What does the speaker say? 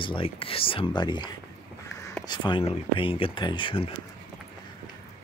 Like somebody is finally paying attention.